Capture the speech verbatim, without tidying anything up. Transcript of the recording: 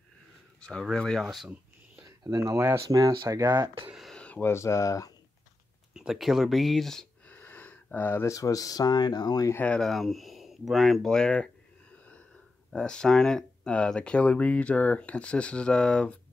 So really awesome. And then the last mask I got was uh, the Killer Bees. Uh, this was signed. I only had um, Brian Blair uh, sign it. Uh, the Killer Bees are consisted of